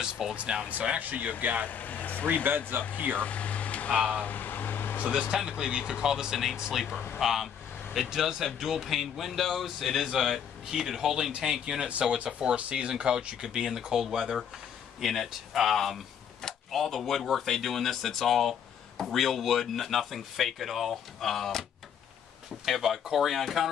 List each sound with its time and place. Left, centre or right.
0.0 s speech: centre
0.9 s speech: right
1.7 s speech: left
2.7 s speech: right
3.2 s a sound: left
4.1 s air conditioning: left
5.3 s speech: centre
11.9 s speech: right; by 21.6 s centre
22.7 s speech: centre